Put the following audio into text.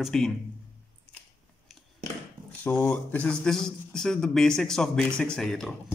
15. So this is the basics of basics है ये तो।